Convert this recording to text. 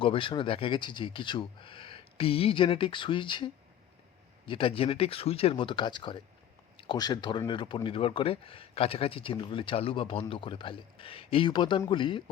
গবেষণা দেখা গেছে যে কিছু টিই জেনেটিক সুইচ, যেটা জেনেটিক সুইচের মতো কাজ করে, কোষের ধরনের উপর নির্ভর করে কাছাকাছি জিনগুলি চালু বা বন্ধ করে ফেলে। এই উপাদানগুলি।